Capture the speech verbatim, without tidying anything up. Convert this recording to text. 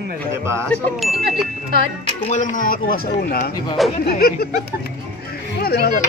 Diba? So, kung walang nakakuha sa una, Di ba? Wala tayo. Wala din.